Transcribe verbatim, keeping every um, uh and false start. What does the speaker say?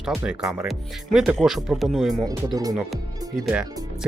Штатної камери. Ми також пропонуємо у подарунок, йде.